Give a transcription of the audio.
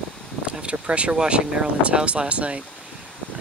After pressure washing Marilyn's house last night,